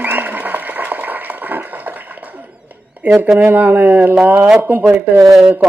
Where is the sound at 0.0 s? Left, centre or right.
Right.